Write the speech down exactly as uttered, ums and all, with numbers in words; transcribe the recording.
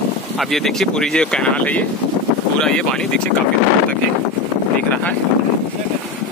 अब ये देखिए पूरी जो कैनाल है, ये पूरा ये पानी देखिए काफ़ी दूर तक ये दिख रहा है।